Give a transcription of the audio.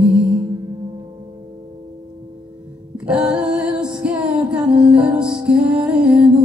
Got a little scared, got a little scared in the